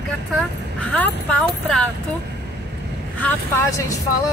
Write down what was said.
Agatha rapar o prato. Rapar, a gente fala.